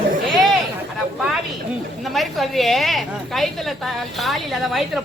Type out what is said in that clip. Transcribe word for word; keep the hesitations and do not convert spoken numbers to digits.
ஏய், அட பாவி, இந்த மாதிரி சொல்றியே, கயித்துல தா- தாலி இல்லாத வயித்துல.